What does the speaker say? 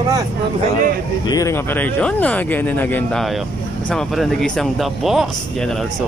Clearing operation na again and again tayo. Kasama pa rin nag-isang The Boss, General So.